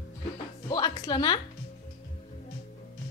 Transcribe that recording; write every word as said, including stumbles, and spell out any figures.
Och axlarna.